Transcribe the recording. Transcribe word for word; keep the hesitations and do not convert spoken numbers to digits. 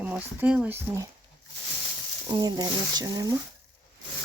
Мостилось, ні. Ніде нічого нема.